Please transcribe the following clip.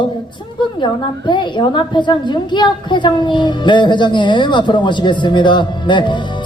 네, 충북연합회 연합회장 윤기혁 회장님. 네, 회장님 앞으로 모시겠습니다. 네.